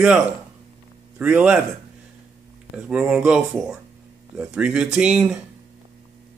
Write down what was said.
Go. 311. That's what we're going to go for. Is that 315?